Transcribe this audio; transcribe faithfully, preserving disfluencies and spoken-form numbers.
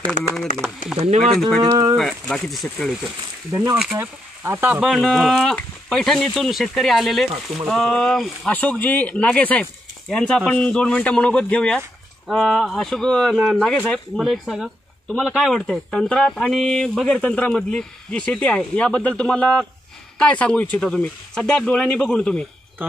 धन्यवाद. बाकीचे शेतकरी विचार. धन्यवाद साहेब. आता आपण अ, पैठण इथून शेतकरी आलेले अ, अशोकजी नागे साहेब यांचा आपण दोन मिनिटं मनोगत घेऊया. अ, अशोक ना- नागे साहेब, मला एक सांगा, तुम्हाला काय वाटतंय तंत्रात आणि बगैर तंत्रामधली जी शेती आहे याबद्दल तुम्हाला काय सांगू इच्छिता तुम्ही सध्या डोळ्यांनी बघून तुम्ही?